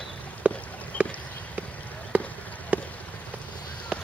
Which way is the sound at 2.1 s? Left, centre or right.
Right.